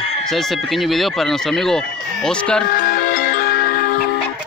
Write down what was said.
Hacer este pequeño video para nuestro amigo Oscar.